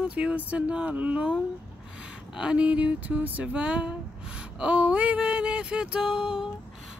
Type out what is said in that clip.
Confused and all alone. I need you to survive. Oh, even if you don't.